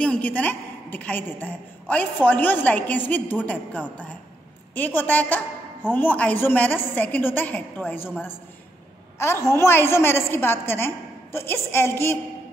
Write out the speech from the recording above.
उनकी तरह दिखाई देता है। और ये फॉलियोज लाइकेंस भी दो टाइप का होता है, एक होता है का होमो आइसोमेरस, सेकंड होता है हेट्रो आइसोमेरस। अगर होमो आइसोमेरस की बात करें तो इस एल्गी